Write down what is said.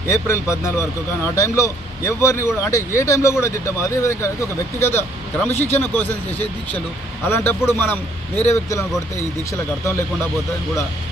April 14 వరకు. కానీ ఆ టైంలో ఎవరిని కూడా అంటే ఏ టైంలో కూడా తిట్టాము. అదేవిధంగా ఒక వ్యక్తిగత క్రమశిక్షణ కోసం చేసే దీక్షలు. అలాంటప్పుడు మనం వేరే వ్యక్తులను కొడితే ఈ దీక్షలకు అర్థం లేకుండా పోతుందని కూడా.